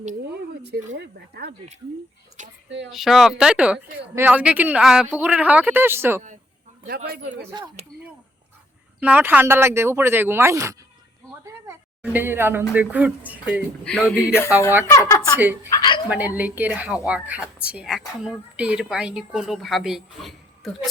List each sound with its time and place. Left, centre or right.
0.9 s speech: right
2.6 s speech: right
2.9 s a woman's voice: centre
6.8 s speech: right
7.4 s speech: centre
9.0 s a woman's voice: centre
14.3 s a woman's voice: centre
15.4 s speech: centre
15.7 s a woman's voice: centre
16.0 s a woman's voice: centre